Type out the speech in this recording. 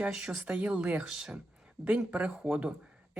Що стає легше. День переходу.